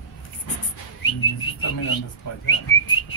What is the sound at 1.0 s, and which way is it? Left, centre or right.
Whistling, left.